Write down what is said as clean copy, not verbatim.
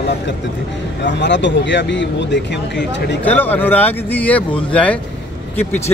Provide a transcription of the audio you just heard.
करते थे, हमारा तो हो गया, अभी वो देखें उनकी छड़ी। चलो अनुराग जी ये भूल जाए कि पिछले।